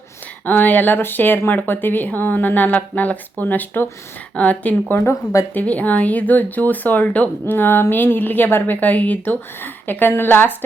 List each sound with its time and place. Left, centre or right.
0.4 s speech: left